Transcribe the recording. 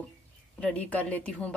Ready कर लेती हूँ।